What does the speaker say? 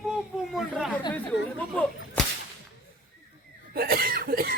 Boom பூம்ன்றான்.